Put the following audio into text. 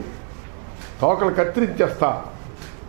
తోకలు కత్తిరించేస్తా.